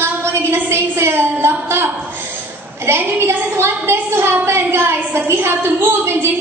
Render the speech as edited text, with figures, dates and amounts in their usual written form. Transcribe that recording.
Ako na ginasave sa laptop. The enemy doesn't want this to happen, guys, but we have to move in.